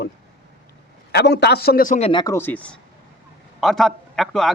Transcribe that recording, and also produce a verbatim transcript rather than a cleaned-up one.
এবং তার সঙ্গে সঙ্গে নেক্রোসিস, অর্থাৎ একটু।